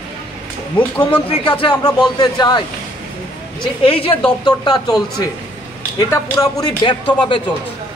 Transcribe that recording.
মুখ্যমন্ত্রীর কাছে আমরা বলতে চাই যে এই যে দপ্তরটা চলছে, এটা পুরোপুরি ব্যর্থভাবে চলছে।